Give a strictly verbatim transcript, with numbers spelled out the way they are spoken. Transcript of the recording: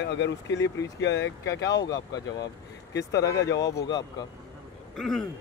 अगर उसके लिए प्रीच किया जाए, क्या क्या होगा आपका जवाब, किस तरह का जवाब होगा आपका?